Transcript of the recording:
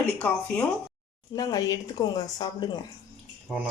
காஃபியும் இந்தாங்க, எடுத்துக்கோங்க, சாப்பிடுங்க.